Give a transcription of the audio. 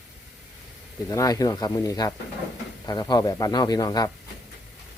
เป็นตาหน้าพี่น้องครับมื้อนี้ครับ ผัดกะเพราแบบบ้านเฮาพี่น้องครับ